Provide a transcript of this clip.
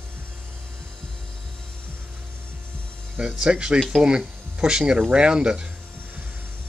It's actually forming, pushing it around it.